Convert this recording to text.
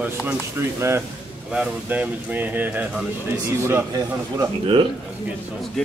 Slim Street, man. Collateral damage, we in here, Headhunters shit. DC, what up? Headhunters, what up? Yeah. Let's get to it.